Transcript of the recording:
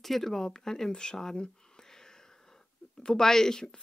Existiert überhaupt ein Impfschaden? Wobei ich